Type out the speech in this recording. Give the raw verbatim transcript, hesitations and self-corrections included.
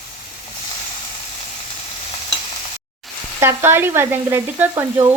தக்காளி வதங்குறதுக்கு கொஞ்சம்.